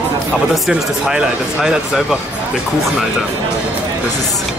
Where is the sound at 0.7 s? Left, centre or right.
Centre.